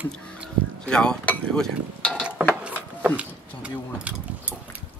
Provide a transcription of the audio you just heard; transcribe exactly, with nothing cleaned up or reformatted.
这家伙，哎呦我天，整丢了。